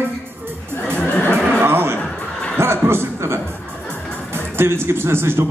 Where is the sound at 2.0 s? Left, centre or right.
Centre.